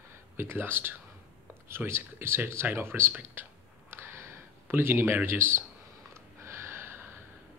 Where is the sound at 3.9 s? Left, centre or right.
Right.